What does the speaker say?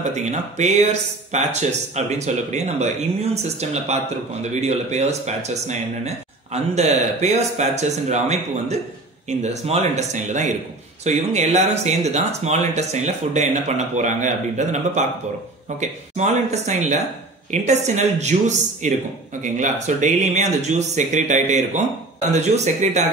பார்த்தீங்கன்னா payers patches அப்படின்னு சொல்லக்கூடிய நம்ம இம்யூன் சிஸ்டம்ல பார்த்துருப்போம் அந்த வீடியோல பேயர்ஸ் பேச்சஸ்னா என்னன்னு. அந்த பேயர்ஸ் பேச்சஸ்ன்ற அமைப்பு வந்து இந்த ஸ்மால் இன்டெஸ்டைன்ல தான் இருக்கும். ஸோ இவங்க எல்லாரும் சேர்ந்து தான் ஸ்மால் இன்டெஸ்டைன்ல ஃபுட்டை என்ன பண்ண போறாங்க அப்படின்றத நம்ம பார்க்க போறோம். ஓகே, ஸ்மால் இன்டெஸ்டைன்ல இன்டெஸ்டினல் ஜூஸ் இருக்கும். ஓகேங்களா? ஸோ டெய்லியுமே அந்த ஜூஸ் செக்ரேட் ஆகிட்டே இருக்கும். அந்த ஜூஸ் செக்ரேட் ஆக